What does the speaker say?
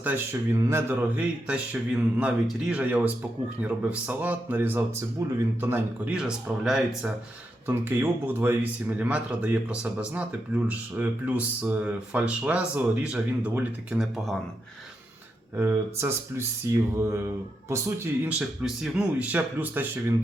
Те, що він недорогий, те, що він навіть ріже. Я ось по кухні робив салат, нарізав цибулю, він тоненько ріже, справляється. Тонкий обух 2,8 мм дає про себе знати, плюс фальш-лезо, ріже він доволі таки непогано. Це з плюсів. По суті, інших плюсів, ну і ще плюс те, що він